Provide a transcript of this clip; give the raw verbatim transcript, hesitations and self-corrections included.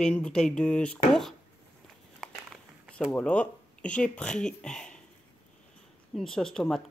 Une bouteille de secours. Ça voilà. J'ai pris une sauce tomate.